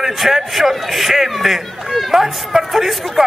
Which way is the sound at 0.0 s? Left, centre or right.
Centre.